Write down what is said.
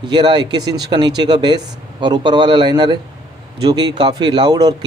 ये रहा 21 इंच का नीचे का बेस और ऊपर वाला लाइनर है जो कि काफ़ी लाउड और।